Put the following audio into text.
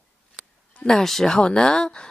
那时候呢，